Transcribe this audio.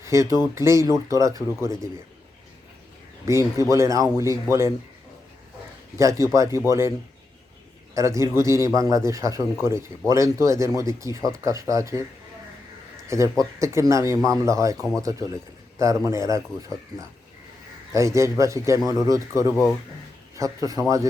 সে তো উঠলেই লুটতরাজ শুরু করে দেবে। বিএনপি বলেন, আওয়ামী লীগ বলেন, জাতীয় পার্টি বলেন, এরা দীর্ঘদিনই বাংলাদেশ শাসন করেছে। বলেন তো এদের মধ্যে কী সৎ কাজটা আছে? এদের প্রত্যেকের নামে মামলা হয় ক্ষমতা চলে গেলে, তার মানে এরা কেউ সৎ না। তাই দেশবাসীকে আমি অনুরোধ করব, ছাত্র সমাজের।